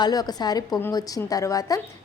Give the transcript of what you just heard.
పాలు ఒకసారి పొంగొచ్చిన తర్వాత.